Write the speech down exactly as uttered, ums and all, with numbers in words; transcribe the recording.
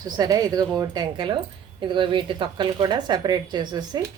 చూసారా, ఇదిగో మూడు టెంకలు. ఇదిగో వీటి తొక్కలు కూడా సెపరేట్ చేసేసి.